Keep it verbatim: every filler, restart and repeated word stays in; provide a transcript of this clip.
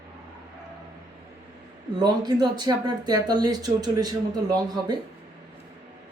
Long কিন্তু হচ্ছে আপনার তেতাল্লিশ চৌচল্লিশের মতো লং হবে।